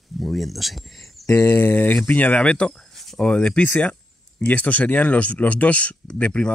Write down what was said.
Moviéndose. Piña de abeto o de pícea. Y estos serían los dos de primavera.